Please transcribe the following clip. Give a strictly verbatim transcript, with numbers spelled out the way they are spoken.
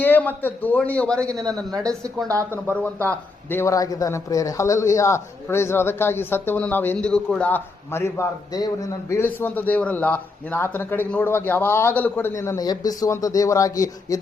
ಮತ್ತೆ ದೋಣಿಯವರೆಗೆ ನಿನ್ನನ್ನು ನಡೆಸಿಕೊಂಡು ಆತನು ಬರುವಂತ ದೇವರಾಗಿದ್ದಾನೆ ಪ್ರಿಯರೇ. Hallelujah, price. ಅದಕ್ಕಾಗಿ ಸತ್ಯವನ್ನು ನಾವು ಎಂದಿಗೂ ಕೂಡ ಮರಿಬಾರ್ದು. ದೇವರು ನಿನ್ನನ್ನು ಬೀಳಿಸುವಂಥ ದೇವರಲ್ಲ. ನೀನು ಆತನ ಕಡೆಗೆ ನೋಡುವಾಗ ಯಾವಾಗಲೂ ಕೂಡ ನಿನ್ನನ್ನು ಎಬ್ಬಿಸುವಂಥ ದೇವರಾಗಿ.